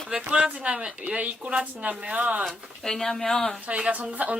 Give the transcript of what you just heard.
왜 이 꼬라지냐면 왜냐면 저희가